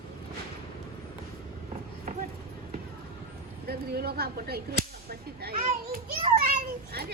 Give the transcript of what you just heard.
डगरी लोक.